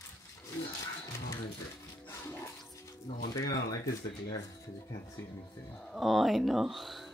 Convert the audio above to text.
The one thing I don't like is the glare, because you can't see anything. Oh, I know.